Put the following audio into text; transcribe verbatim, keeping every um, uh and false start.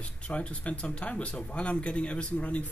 Try to spend some time with her while I'm getting everything running.